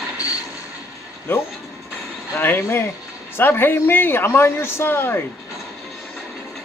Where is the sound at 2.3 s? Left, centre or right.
Left.